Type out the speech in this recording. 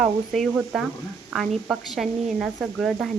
पाऊसही होता आणि पक्ष्यांनी ना सगळं धान्य.